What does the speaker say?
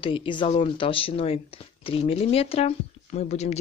Изолон толщиной 3 мм. Мы будем